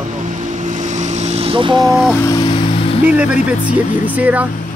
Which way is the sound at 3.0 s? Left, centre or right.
Centre.